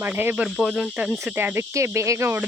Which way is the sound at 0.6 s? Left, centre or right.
Centre.